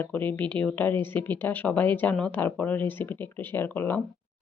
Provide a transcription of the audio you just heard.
করি ভিডিওটা, রেসিপিটা সবাই জানো, তারপরে রেসিপিটা একটু শেয়ার করলাম।